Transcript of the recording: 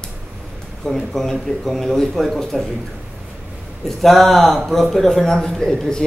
Con el obispo de Costa Rica. Está Próspero Fernández, el presidente.